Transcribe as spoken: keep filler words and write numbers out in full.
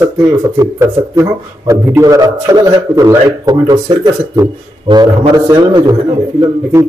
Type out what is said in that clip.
सकते हो, सब्सक्राइब कर सकते हो। और वीडियो अगर अच्छा लगा है तो लाइक, कमेंट और शेयर कर सकते हो। और हमारे चैनल में जो है ना फिलहाल लेकिन।